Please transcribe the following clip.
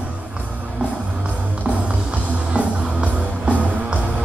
(no speech)